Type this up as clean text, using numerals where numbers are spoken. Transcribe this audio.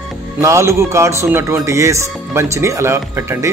4 cards ఉన్నటువంటి ఏస్ బంచ్ని అలా పెట్టండి.